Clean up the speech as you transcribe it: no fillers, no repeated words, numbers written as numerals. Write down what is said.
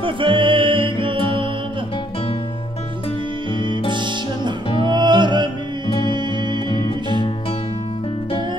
Bewegen. Liebchen, höre mich.